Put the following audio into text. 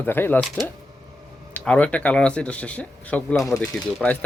দেখাই লাস্টে আরও একটা কালার আছে, এটা শেষে সবগুলো আমরা দেখিয়ে দেবো। প্রাইস।